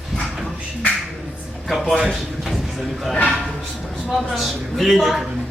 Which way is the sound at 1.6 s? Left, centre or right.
Centre.